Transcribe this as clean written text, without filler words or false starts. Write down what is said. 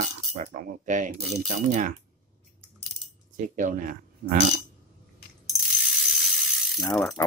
Hoạt động ok, pin sống nha. Siết vô nè. Đó. Nó hoạt động.